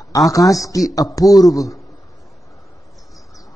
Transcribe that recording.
आकाश की अपूर्व।